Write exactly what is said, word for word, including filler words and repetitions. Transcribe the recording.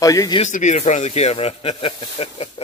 Oh, you're used to being in front of the camera.